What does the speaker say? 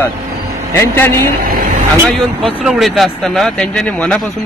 तेंच्यांनी हांगा येवन कचरो उडयता आसतना तेंच्यांनी मना पासून.